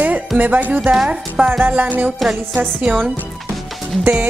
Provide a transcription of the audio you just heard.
Me va a ayudar para la neutralización de